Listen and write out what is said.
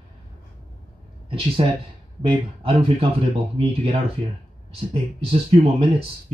And she said, "Babe, I don't feel comfortable. We need to get out of here." I said, "Babe, it's just a few more minutes.